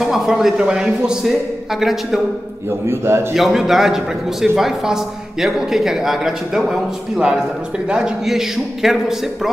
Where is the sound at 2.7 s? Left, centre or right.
Right.